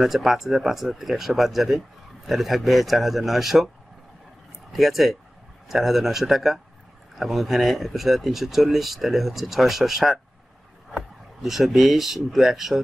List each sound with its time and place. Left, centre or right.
0.0 s speech: centre
4.7 s speech: centre